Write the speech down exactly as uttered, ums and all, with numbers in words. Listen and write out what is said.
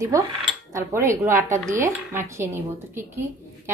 দিব, তারপরে এগুলো আটা দিয়ে মাখিয়ে নিব। তো কী কী।